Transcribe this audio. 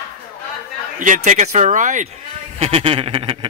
You gonna take us for a ride?